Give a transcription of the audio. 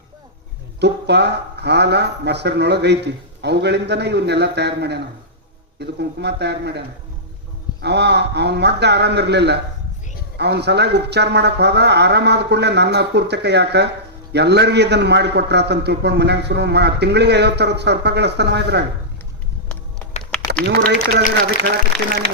ತುಪ್ಪ, ಹಾಲ, ಮೊಸರಿನೊಳಗೆ ಐತಿ. ಅವುಗಳಿಂದನೇ ಇವನ್ನೆಲ್ಲ ತಯಾರು ಮಾಡ್ಯಾನ ಅವ. ಇದು ಕುಂಕುಮ ತಯಾರು ಮಾಡ್ಯಾನ ಅವ. ಅವನ ಮಗ್ಗ ಆರಾಮಿರ್ಲಿಲ್ಲ. ಅವನ ಸಲಾಗಿ ಉಪಚಾರ ಮಾಡಕ್ ಹೋದ. ಆರಾಮಾದ ಕೂಡಲೇ ನನ್ನ ಪೂರ್ತಕ ಯಾಕ ಎಲ್ಲರಿಗೂ ಇದನ್ನ ಮಾಡಿಕೊಟ್ರಾತಂತ ತಿಳ್ಕೊಂಡು ಮನ್ಯಾಗ ಶುರು ತಿಂಗಳಿಗೆ 50-60 ಸಾವಿರ ರೂಪಾಯಿ ಗಳಿಸ್ತಾನ ಇದ್ರಾಗ. ನೀವು ರೈತರಾದ್ರೆ ಅದಕ್ಕೆ ಹೇಳಕತ್ತೀನಿ ನಾನು.